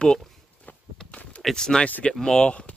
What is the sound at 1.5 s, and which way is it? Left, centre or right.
Speech, centre.